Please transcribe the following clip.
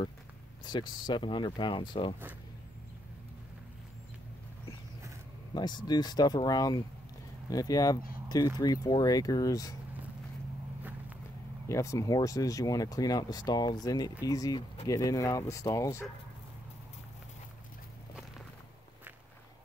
600-700 pounds. So nice to do stuff around. And if you have 2, 3, 4 acres, you have some horses, you want to clean out the stalls, then easy to get in and out of the stalls.